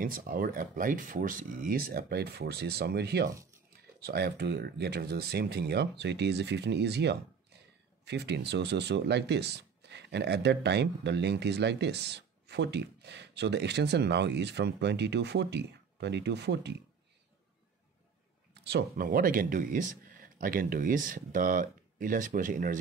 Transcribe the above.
Means our applied force is somewhere here. So I have to get rid of the same thing here. So it is 15 is here, 15. So like this. And at that time the length is like this, 40. So the extension now is from 20 to 40, 20 to 40. So now what I can do is the elastic potential energy.